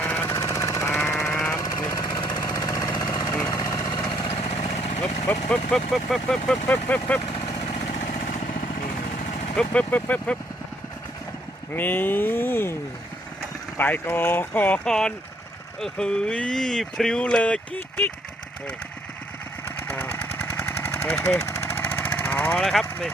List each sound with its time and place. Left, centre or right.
0.0 s jackhammer: left
0.3 s jackhammer: left
1.5 s jackhammer: left
5.3 s speech: left
5.7 s speech: centre
6.7 s speech: centre
9.6 s speech: centre
11.7 s speech: left
13.7 s speech: left
14.8 s speech: centre
19.9 s engine: left
21.2 s vehicle: left
22.6 s speech: centre